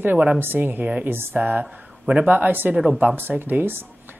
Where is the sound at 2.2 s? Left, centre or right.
Right.